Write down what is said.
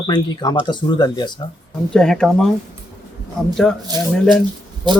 ही कामां आतां सुरू जाल्ली आसा. आमच्या ह्या कामाक आमच्या MLAन.